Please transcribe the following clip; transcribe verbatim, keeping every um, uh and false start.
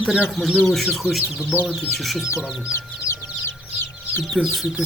Коментарях, можливо, щось хочете додати чи щось порадити. Підписуйтесь.